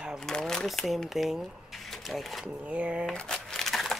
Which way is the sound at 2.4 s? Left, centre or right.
Centre.